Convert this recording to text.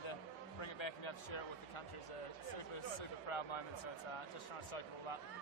Bring it back and be able to share it with the country is a super, super proud moment. So it's just trying to soak it all up.